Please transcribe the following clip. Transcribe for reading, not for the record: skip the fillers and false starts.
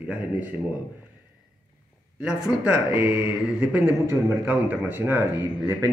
Tirás en ese modo. La fruta depende mucho del mercado internacional y depende.